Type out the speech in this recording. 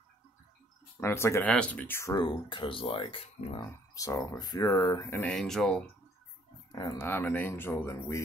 And it's like, it has to be true, because, like, you know, so if you're an angel and I'm an angel, then we